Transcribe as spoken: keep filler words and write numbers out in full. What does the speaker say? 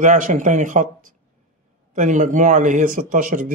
ده عشان تاني خط، تاني مجموعة اللي هي ستاشر.